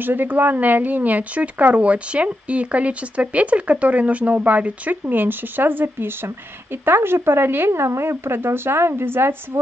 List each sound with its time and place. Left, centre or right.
0.0 s a woman's voice: right